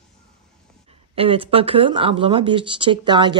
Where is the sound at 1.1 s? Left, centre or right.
Centre.